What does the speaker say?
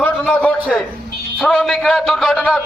ঘটনা ঘটছে, শ্রমিকরা দুর্ঘটনা।